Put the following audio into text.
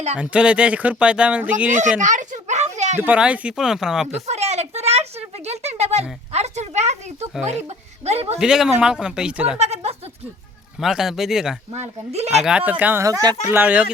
आणि तुला त्याची खुरपाय म्हणलं तर गेली ते. 250 रुपये हाजरी आली. दुपार आलीच की पळून पण वापस. दुपारी आले तर 800 रुपये गेलते ना डबल. 800 रुपये हाजरी. तू गरीब गरीब. दिले का मग मालकांना पैसे तुला? फोन बघत बसतोच की. मालकांना पैसे दिले का? मालकाने दिले. अगं आता काय हो, ट्रॅक्टर लावले हो.